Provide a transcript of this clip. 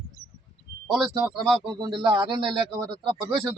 ಪೊಲೀಸ್ನವರು ಕ್ರಮ ಕೈಗೊಂಡಿಲ್ಲ. ಅರಣ್ಯ ಇಲಾಖೆಯವರ ಹತ್ರ ಪರ್ಮಿಷನ್.